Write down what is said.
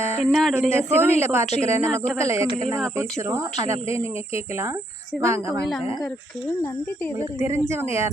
இந்த கோவிலை பார்த்துக்கிற நம்ம குருக்கள் ஐயா கிட்ட நாங்கள் பேசுகிறோம். அதை அப்படியே நீங்கள் கேட்கலாம். வாங்க வாங்க. அங்கே இருக்கு நந்தி தேவர். தெரிஞ்சவங்க யார்?